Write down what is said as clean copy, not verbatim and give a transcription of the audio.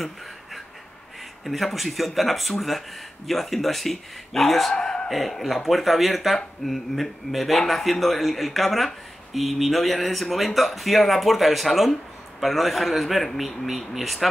En esa posición tan absurda, yo haciendo así, y ellos, la puerta abierta, me ven haciendo el cabra, y mi novia en ese momento cierra la puerta del salón para no dejarles ver mi estado.